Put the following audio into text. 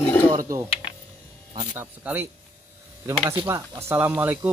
Dicor tuh. Mantap sekali. Terima kasih, Pak. Wassalamualaikum.